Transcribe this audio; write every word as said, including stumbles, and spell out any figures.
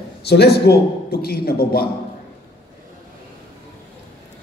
So let's go to key number one.